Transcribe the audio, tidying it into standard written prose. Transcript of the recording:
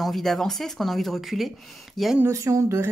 Envie d'avancer? Est-ce qu'on a envie de reculer? Il y a une notion de